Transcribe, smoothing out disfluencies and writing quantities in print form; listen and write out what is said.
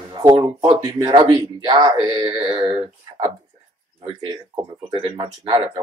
Con un po' di meraviglia, noi che, come potete immaginare, abbiamo